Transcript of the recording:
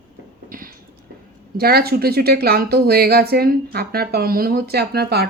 যারা ছুটে ছুটে ক্লান্ত হয়ে গেছেন, আপনার মনে হচ্ছে আপনার।